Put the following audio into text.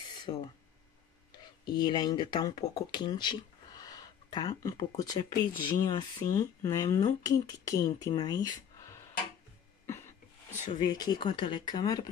Só. E ele ainda tá um pouco quente, tá? Um pouco tiepidinho assim, né? Não quente, quente, mas... Deixa eu ver aqui com a telecâmera.